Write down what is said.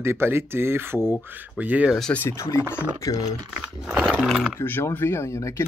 Dépaletter, faut, vous voyez, ça c'est tous les clous que j'ai enlevés, hein. Il y en a quelques.